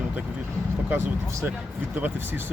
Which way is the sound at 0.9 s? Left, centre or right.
Right.